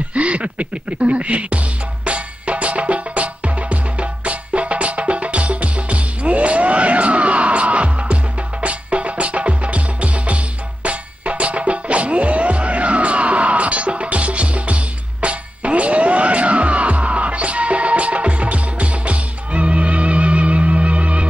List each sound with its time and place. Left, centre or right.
0.1 s music: right